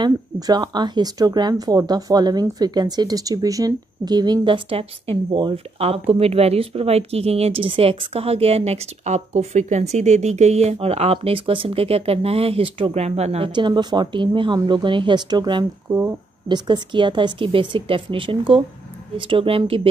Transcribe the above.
Draw a histogram for the following frequency distribution giving the steps involved. आपको mid values provide की गई हैं जिसे एक्स कहा गया है। नेक्स्ट आपको फ्रीक्वेंसी दे दी गई है और आपने इस क्वेश्चन का क्या करना है, हिस्टोग्राम बनाना। लेक्चर नंबर 14 में हम लोगों ने हिस्टोग्राम को डिस्कस किया था, इसकी बेसिक डेफिनेशन को। हिस्टोग्राम की।